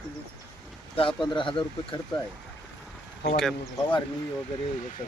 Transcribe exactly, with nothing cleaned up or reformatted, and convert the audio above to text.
दहा पंधरा हजार रुपये खर्च आहे. फवारणी वगैरे. फवारणी वगैरे हे सगळं.